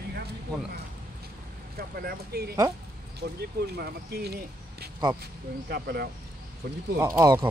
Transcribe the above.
กลับไปแล้วเมื่อกี้นี่ ฮะ คนญี่ปุ่นมาเมื่อกี้นี่ ครับ เดินกลับไปแล้ว คนญี่ปุ่น อ๋อครับ。